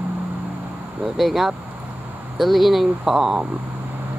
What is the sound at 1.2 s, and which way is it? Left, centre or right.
Speech, centre.